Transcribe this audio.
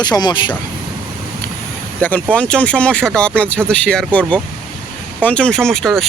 সমস্যা। এখন পঞ্চম সমস্যাটা আপনাদের সাথে শেয়ার করব। পঞ্চম সমস্যা।